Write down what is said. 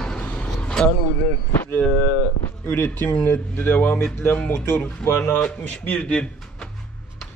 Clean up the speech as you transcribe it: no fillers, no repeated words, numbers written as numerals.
En uzun süre üretimine devam edilen motor Husqvarna 61'dir.